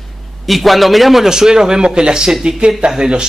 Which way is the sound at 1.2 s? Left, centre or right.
Centre.